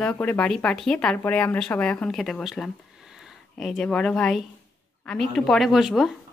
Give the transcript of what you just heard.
করে বাড়ি পাঠিয়ে তারপরে আমরা সবাই এখন খেতে বসলাম। এই যে বড় ভাই, আমি একটু পরে বসবো।